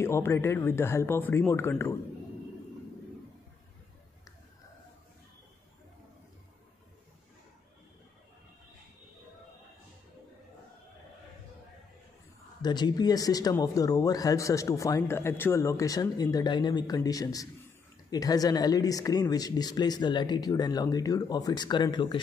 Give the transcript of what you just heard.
Operated with the help of remote control. The GPS system of the rover helps us to find the actual location in the dynamic conditions. It has an LED screen which displays the latitude and longitude of its current location.